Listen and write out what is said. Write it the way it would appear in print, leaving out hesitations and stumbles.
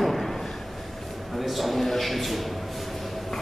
Adesso viene l'ascensore.